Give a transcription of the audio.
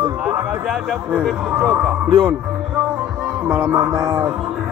Lione. Mala mama.